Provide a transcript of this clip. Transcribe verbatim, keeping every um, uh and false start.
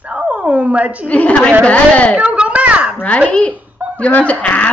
so much easier I bet. with Google Maps. Right? You don't have to ask.